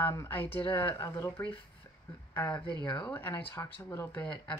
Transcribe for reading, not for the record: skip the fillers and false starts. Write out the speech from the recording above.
I did a little brief video and I talked a little bit